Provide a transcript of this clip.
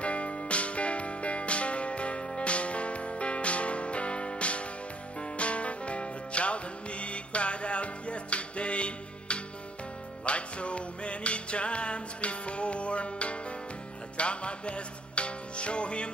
The child in me cried out yesterday, like so many times before. I tried my best to show him.